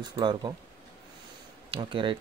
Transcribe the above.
யூஸ்ஃபுல்லாக இருக்கும். Okay, right.